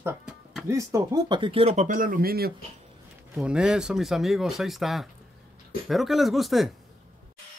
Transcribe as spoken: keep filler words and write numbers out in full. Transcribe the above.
Listo. Uh, ¿para qué quiero papel aluminio? Con eso, mis amigos, ahí está. Espero que les guste.